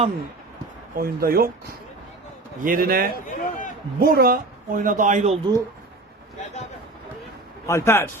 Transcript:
Oyunda yok. Yerine Bora oyuna dahil oldu. Alper.